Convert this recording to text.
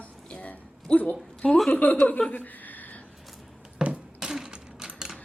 Yeah. Ui dồi.